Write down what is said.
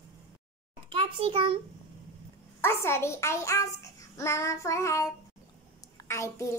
Capsicum. Oh sorry, I ask Mama for help. I peel.